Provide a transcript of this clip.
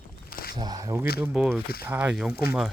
자, 여기도 뭐 이렇게 다 연꽃마을.